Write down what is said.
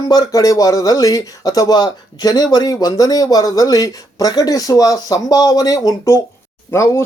ಕಡೆ ವಾರದಲ್ಲಿ ಅಥವಾ ಜನವರಿ 1ನೇ ವಾರದಲ್ಲಿ ಪ್ರಕಟಿಸುವ ಸಂಭಾವನೆ ಉಂಟು. ನಾವು.